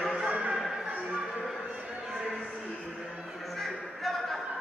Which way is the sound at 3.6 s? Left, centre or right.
Centre.